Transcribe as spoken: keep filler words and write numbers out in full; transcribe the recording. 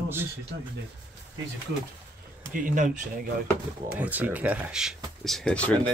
What this is, don't you, Ned? These are good. You get your notes in and go. Petty cash. It's, it's really.